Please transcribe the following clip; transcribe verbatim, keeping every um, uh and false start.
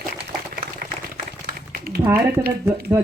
ಭಾರತದ ಧ್ವ- ಧ್ವಜ.